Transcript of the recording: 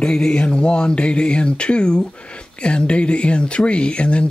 Data in 1, data in 2, and data in 3, and then